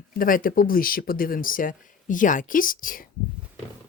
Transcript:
Давайте поближче подивимося якість.